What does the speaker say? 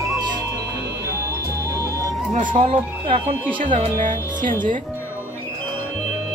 আপনার সলপ এখন কিসে যাবেন না সিএনজি?